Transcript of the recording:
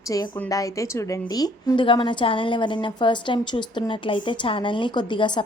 చేయకుండా అయితే చూడండి. ముందుగా మన ఛానల్ని ఎవరైనా ఫస్ట్ టైం చూస్తున్నట్లయితే ఛానల్ని కొద్దిగా